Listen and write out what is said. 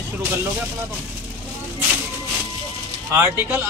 शुरू कर लोगे अपना तो। आर्टिकल।